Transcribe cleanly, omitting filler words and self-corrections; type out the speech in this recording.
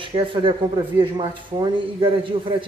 Esquece fazer a compra via smartphone e garantir o frete.